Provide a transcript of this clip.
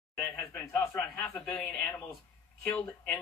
That has been tossed around. Half a billion animals killed in.